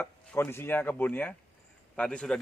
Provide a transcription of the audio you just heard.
Kondisinya kebunnya tadi sudah.